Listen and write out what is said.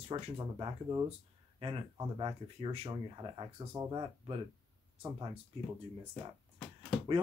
Instructions on the back of those and on the back of here showing you how to access all that, but sometimes people do miss that. We